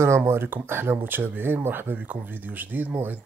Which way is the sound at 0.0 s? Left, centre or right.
Right.